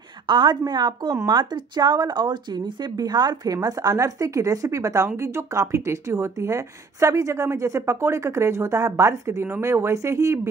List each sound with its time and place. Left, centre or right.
0.3 s speech: right
3.5 s a woman's voice: right